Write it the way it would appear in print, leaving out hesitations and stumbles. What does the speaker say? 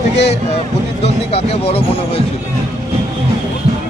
থেকে প্রতিদ্বন্দ্বী কাকে বড় মনে হয়েছিল?